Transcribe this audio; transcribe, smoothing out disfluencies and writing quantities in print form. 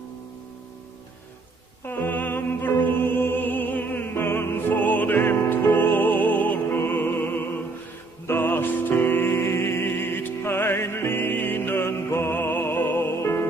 Am Brunnen vor dem Tore, da steht ein Lindenbaum.